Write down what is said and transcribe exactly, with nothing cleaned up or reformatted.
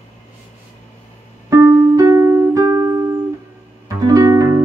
(no speech)